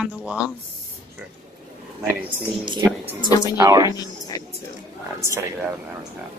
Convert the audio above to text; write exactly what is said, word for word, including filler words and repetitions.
On the wall. Sure. nine eighteen, Thank you. ten eighteen, so it's an hour. And we need your name tag too. All right, let's try to get out in an hour and a half.